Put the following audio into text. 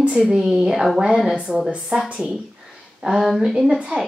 To the awareness or the sati, in the text.